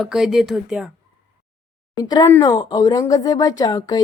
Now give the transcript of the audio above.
कैदेत होत्या. मित्रांनो, औरंगजेबाच्या.